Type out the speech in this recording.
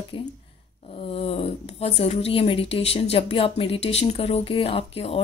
बहुत ज़रूरी है मेडिटेशन। जब भी आप मेडिटेशन करोगे आपके और।